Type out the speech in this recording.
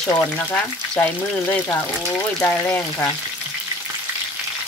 ช้อนนะคะ ใช้มือเลยค่ะ โอ้ย ได้แรงค่ะ